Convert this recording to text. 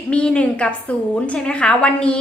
มี 1 กับ 0 ใช่ไหมคะ วันนี้